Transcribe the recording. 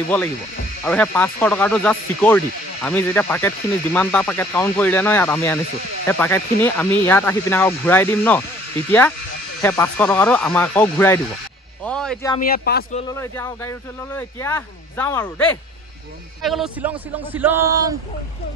দিব লাগিব। আৰু সেই 500 টকাটো জাষ্ট চিকিউৰিটি। আমি যেতিয়া পাকেটখিনি, যিমানটা পাকেট কাউণ্ট কৰিলে ন ইয়াত আমি আনিছোঁ, সেই পাকেটখিনি আমি ইয়াত আহি পিনে আকৌ ঘূৰাই দিম ন, তেতিয়া সেই 500 টকাটো আমাক আকৌ ঘূৰাই দিব। এতিয়া আমি ইয়াত পাছ লৈ ল'লো, এতিয়া আকৌ গাড়ী উঠাই ল'লো, এতিয়া যাওঁ আৰু দেই। পাই গ'লো শ্বিলং, শ্বিলং, শ্বিলং।